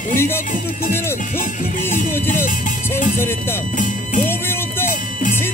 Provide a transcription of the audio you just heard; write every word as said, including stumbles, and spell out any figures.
우리가 꿈을 꾸면은 그 꿈이 이루어지는 전설의 땅, 보배로운 땅.